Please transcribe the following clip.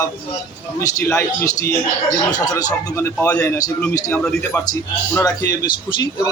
মিষ্টি, লাইট মিষ্টি, যেগুলো সচরাচর সব দোকানে পাওয়া যায় না, সেগুলো মিষ্টি আমরা দিতে পারছি। ওনারা খেয়ে বেশ খুশি এবং।